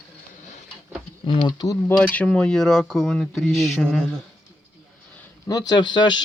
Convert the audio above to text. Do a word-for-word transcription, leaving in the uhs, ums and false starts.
Ну, тут бачимо, є раковини, тріщини. Да, да, да. Ну, це все ж.